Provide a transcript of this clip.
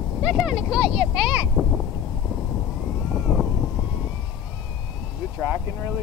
They're trying to cut your pants. Is it tracking really?